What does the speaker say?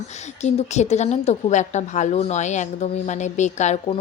কিন্তু খেতে জানেন তো খুব একটা ভালো নয়, একদমই মানে বেকার, কোনো।